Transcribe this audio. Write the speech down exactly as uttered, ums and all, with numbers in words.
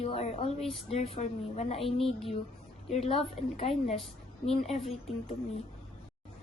You are always there for me when I need you. Your love and kindness mean everything to me.